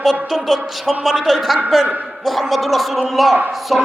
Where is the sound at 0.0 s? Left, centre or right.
Centre.